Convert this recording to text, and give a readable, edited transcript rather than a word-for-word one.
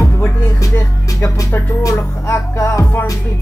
Je wordt ingelicht. Ik heb patatje oorlog, AK, Farm Street.